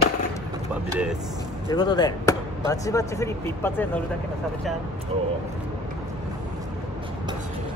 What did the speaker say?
バンビです。ということで、バチバチフリップ一発で乗るだけのサブちゃん。お。